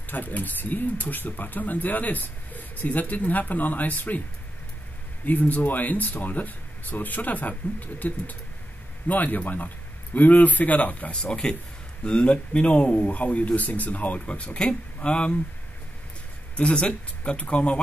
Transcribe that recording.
Type MC and push the button, and there it is. See, that didn't happen on i3, even though I installed it. So it should have happened. It didn't. No idea why not. We will figure it out, guys. Okay, let me know how you do things and how it works. Okay, this is it. Got to call my wife.